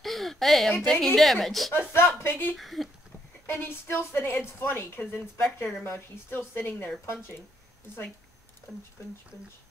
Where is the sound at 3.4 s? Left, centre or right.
Left.